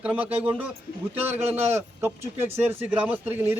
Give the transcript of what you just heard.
ಕ್ರಮ ಕೈಗೊಂಡು ಗುತ್ತೇದಾರಗಳನ್ನು ಕಪ್ಪು ಚುಕ್ಕಿಗೆ ಸೇರಿಸಿ ಗ್ರಾಮಸ್ಥರಿಗೆ ನೀರಿನ.